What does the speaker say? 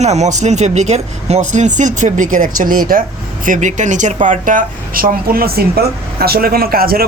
না, মসলিন ফেব্রিকের, muslin silk ফেব্রিকের অ্যাকচুয়ালি এটা ফেব্রিকটা। নিচের পার্টটা সম্পূর্ণ সিম্পল, আসলে কোনো কাজেরও।